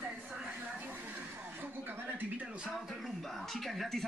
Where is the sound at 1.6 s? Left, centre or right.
Right.